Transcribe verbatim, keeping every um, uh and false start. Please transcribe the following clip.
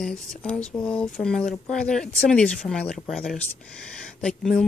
This Oswald for my little brother. Some of these are for my little brothers. Like Moon.